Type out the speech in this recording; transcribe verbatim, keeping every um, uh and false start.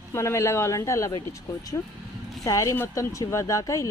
మనం ఎలా కావాలంటే అలా పెట్టించుకోవచ్చు. శారీ మొత్తం చివరి దాకా. ఇలా.